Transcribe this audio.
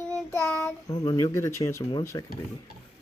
Dad. Hold on, you'll get a chance in 1 second, baby.